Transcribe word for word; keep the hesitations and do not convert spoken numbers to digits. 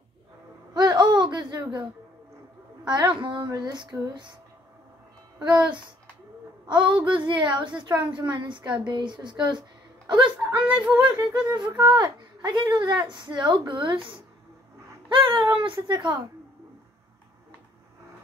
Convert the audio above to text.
Wait, oh, goose, there we go. I don't remember this goose. It goes, oh, goose, yeah, I was just trying to mine this guy base. It goes, oh, goose, I'm late for work. I couldn't have forgot. I can't go that slow, goose. I almost hit the car.